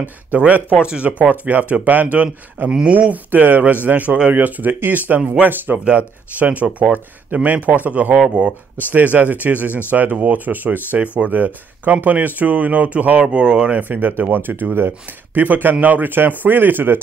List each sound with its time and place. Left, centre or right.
0.3 s a man's voice: right